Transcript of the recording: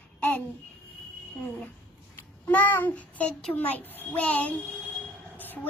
And Mom said to my friend,